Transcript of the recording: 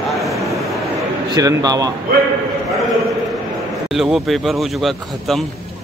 शरण बाबा। लोगों पेपर हो चुका है ख़त्म।